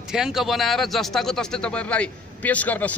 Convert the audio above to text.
तथ्याङ्क बनाएर जस्ताको तस्तै तपाईँहरूलाई पेश गर्न।